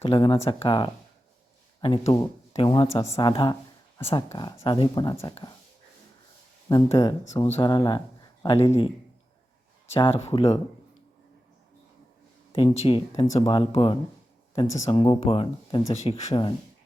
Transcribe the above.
तो लग्नाचा काळ आणि तो तेव्हाचा साधा असा काळ, साधेपणाचा काळ. नंतर संसाराला आलेली चार फुलं, त्यांचं बालपण, त्यांचं संगोपन, त्यांचं शिक्षण.